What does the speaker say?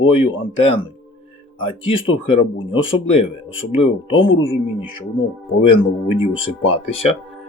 Антеною. А тісто в херабуні особливе, особливе в тому розумінні, що воно повинно у воді осипатися.